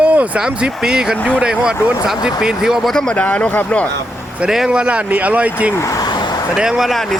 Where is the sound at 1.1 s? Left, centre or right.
Centre.